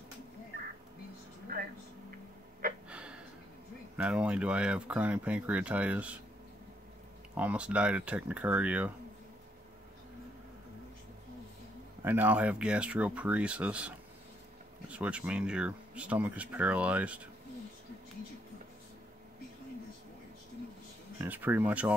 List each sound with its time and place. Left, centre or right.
1.5 s a sound: right
2.9 s a sound: centre
3.9 s speech: centre
7.3 s speech: centre
12.0 s speech: centre
21.2 s speech: centre